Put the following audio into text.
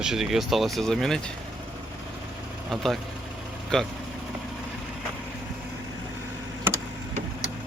Ще тільки осталося замінити. А так, как?